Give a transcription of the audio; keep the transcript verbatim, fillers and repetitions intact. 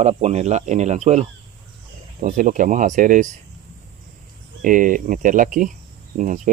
Para ponerla en el anzuelo. Entonces lo que vamos a hacer es eh, meterla aquí en el anzuelo.